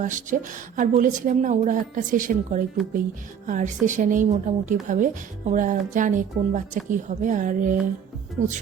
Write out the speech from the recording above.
আসছে। আর বলেছিলাম না, ওরা একটা সেশন করে গ্রুপেই, আর সেশনেই মোটামুটিভাবে ওরা জানে কোন বাচ্চা কী হবে। আর উৎসব।